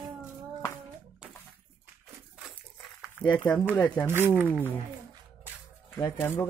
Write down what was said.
Lihat jambu, lihat jambu. Lihat jambu.